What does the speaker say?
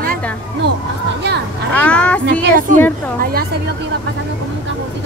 No, hasta allá. Arriba. Ah, sí, es cierto. Allá se vio que iba pasando como un cajoncito.